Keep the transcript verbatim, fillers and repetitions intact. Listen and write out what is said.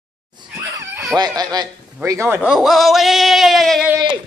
Wait, wait, wait. Where are you going? Whoa, whoa, whoa, wait, wait, wait, wait, wait, wait, wait.